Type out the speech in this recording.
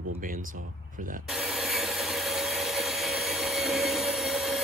Bandsaw for that.